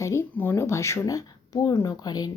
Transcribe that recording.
মনোবাসনা পূর্ণ করেন।